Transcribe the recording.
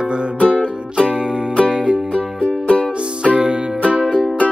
G, C.